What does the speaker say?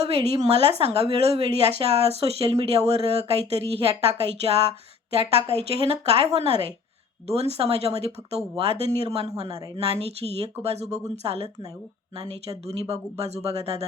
वेळी मला सांगा, वेळोवेळी अशा सोशल मीडियावर काहीतरी ह्या टाकायच्या त्या टाकायच्या, ह्यानं काय होणार आहे? दोन समाजामध्ये फक्त वाद निर्माण होणार आहे. नाण्याची एक बाजू बघून चालत नाही हो, नाण्याच्या दोन्ही बाजू बघा दादा.